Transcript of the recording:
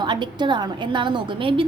Addicted ആണോ എന്നാണ് നോക്കുക. May be.